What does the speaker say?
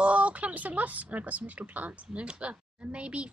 Clumps of moss, and I've got some little plants in there as well. And maybe